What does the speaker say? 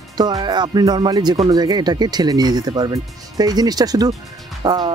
তো আপনি নর্মালি যে কোনো জায়গায় এটাকে ঠেলে নিয়ে যেতে পারবেন। তো এই জিনিসটা শুধু